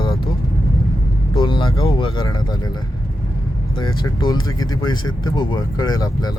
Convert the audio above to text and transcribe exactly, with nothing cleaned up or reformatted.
जातो. टोल नाका उभा करण्यात आलेला आहे. आता याचे टोलचे किती पैसे आहेत ते बघूया, कळेल आपल्याला.